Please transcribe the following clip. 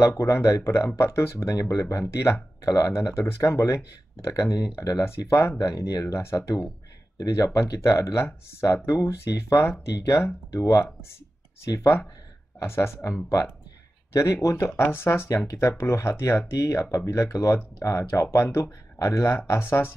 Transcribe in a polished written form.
Kalau kurang daripada 4 tu sebenarnya boleh berhentilah. Kalau anda nak teruskan boleh letakkan ini adalah sifar dan ini adalah 1. Jadi jawapan kita adalah 1 sifar 3 2 sifar asas 4. Jadi untuk asas yang kita perlu hati-hati apabila keluar jawapan tu adalah asas.